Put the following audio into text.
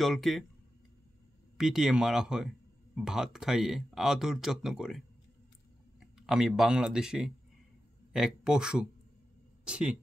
জলকে পিটিয়ে মারা হয়, ভাত খাইয়ে আদর যত্ন করে। আমি বাংলাদেশি এক পশু, ছি।